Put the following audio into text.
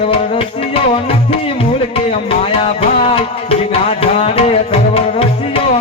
રસિયો નથી મૂળ કે માયા ભાઈ, વિના ઝાડે તરવર રસિયો.